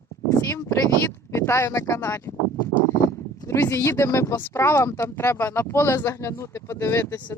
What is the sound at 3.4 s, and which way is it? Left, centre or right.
Speech, left.